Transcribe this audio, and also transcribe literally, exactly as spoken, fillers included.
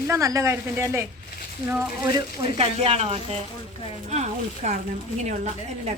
എല്ലാ നല്ല കാര്യത്തിന്റെ അല്ലേ, ഒരു ഒരു കല്യാണമാട്ടെ, ആ ഉദ്ഘാടനം, ഇങ്ങനെയുള്ള എല്ലാ.